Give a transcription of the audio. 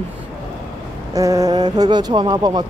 佢個賽馬博物。